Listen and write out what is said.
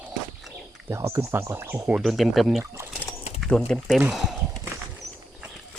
เดี๋ยวเอาขึ้นฝั่งก่อน โอ้โห โดนเต็มเต็มๆเนี่ย โดนเต็มเต็ม